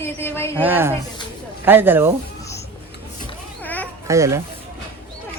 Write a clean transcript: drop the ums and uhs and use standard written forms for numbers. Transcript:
हा, काय झालं भाऊ? काय झालं?